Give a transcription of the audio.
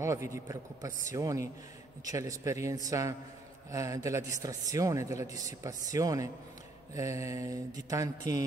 Di preoccupazioni, c'è l'esperienza della distrazione, della dissipazione, di tanti